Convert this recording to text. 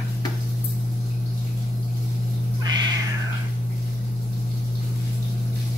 (no speech)